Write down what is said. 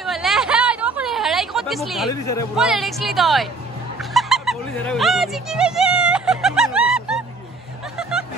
হেৰাই ক'ত গৈছিলি? ক'ত হেৰাই গৈছিলি তই? জিকি গৈছে।